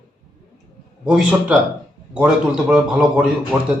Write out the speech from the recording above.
ভবিষ্যৎটা গড়ে তুলতে পারে, ভালো করে গড়তে।